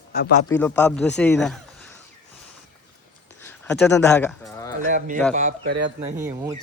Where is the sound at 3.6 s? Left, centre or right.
Centre.